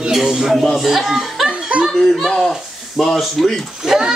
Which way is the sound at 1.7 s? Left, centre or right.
Right.